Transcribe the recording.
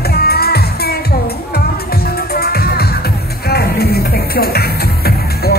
ค่ะแซ่สงน้องมีค่ะ 9 ดีเต็กจง。